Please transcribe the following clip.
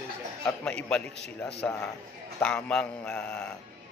At maibalik sila sa tamang